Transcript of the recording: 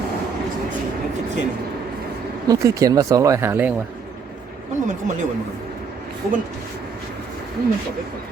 4 6 7 K 1 มันคือเขียนว่า205แรงวะ มันบ่แม่นของมันเร็วแม่นบ่ครับโอ้มันปรับได้ก่อน